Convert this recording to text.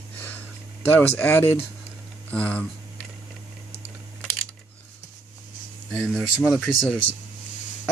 That was added. And there's some other pieces that are.